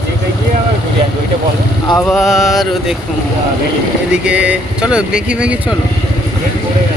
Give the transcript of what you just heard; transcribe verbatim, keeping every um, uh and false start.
আবারও দেখুন এদিকে, চলো বেঁকি বেঁকি চলো।